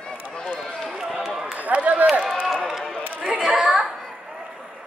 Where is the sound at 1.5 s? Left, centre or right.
Right.